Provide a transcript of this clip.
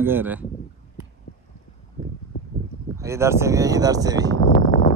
गए रे, इधर से भी, इधर से भी।